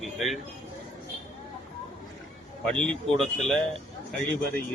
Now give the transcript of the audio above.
பள்ளிக்கூடத்தில் கழிவறை.